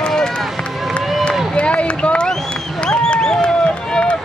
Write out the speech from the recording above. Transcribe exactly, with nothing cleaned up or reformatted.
Yeah, Eva.